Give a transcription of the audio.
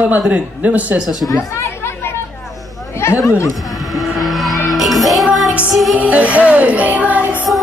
Maar erin. Nummer 6 alsjeblieft. Hebben we niet. Ik weet wat ik zie, Hey, hey. Ik weet wat ik voel.